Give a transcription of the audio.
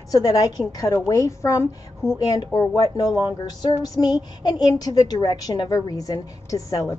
so that I can cut away from who and or what no longer serves me and into the direction of a reason to celebrate.